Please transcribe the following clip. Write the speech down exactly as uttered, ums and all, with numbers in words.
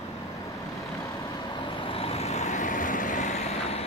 (no speech)